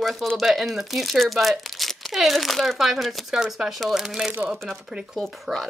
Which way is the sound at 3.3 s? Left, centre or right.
Centre.